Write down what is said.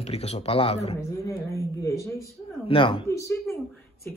Cumprir com a sua palavra? Não, mas ele na igreja é isso não. Não. De jeito nenhum.